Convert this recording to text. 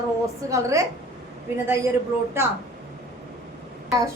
Rose colour, പിന്നെ ദാ ഈ ഒരു ബ്ലൂ ട്ടാ.